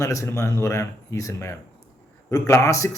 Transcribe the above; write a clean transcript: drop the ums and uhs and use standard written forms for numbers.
നല്ല സിനിമ എന്ന് പറയാൻ ഈ സിനിമയാണ്. ഒരു ക്ലാസിക്.